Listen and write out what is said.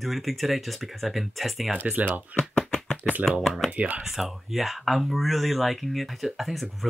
Do anything today just because I've been testing out this little one right here. So yeah, I'm really liking it. I think it's a really